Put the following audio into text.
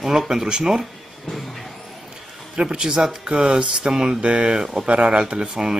Un loc pentru șnur. Trebuie precizat că sistemul de operare al telefonului